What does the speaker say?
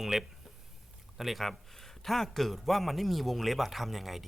งเล็บ นั่นเลยครับ ถ้าเกิดว่ามันไม่มีวงเล็บอะทำยังไงดี